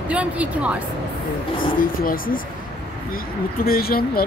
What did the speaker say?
Diyorum ki iyi ki varsınız. Evet, siz de iyi ki varsınız. Mutlu bir heyecan var.